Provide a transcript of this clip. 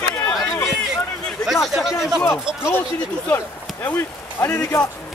Les gars, chacun un joueur. Le 11, il est tout seul. Eh oui, allez les gars.